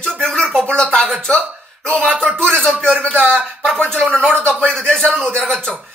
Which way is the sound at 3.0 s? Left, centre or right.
Left.